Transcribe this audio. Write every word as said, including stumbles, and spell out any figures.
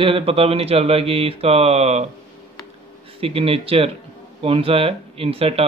पता भी नहीं चल रहा है कि इसका सिग्नेचर कौन सा है। इंसेट।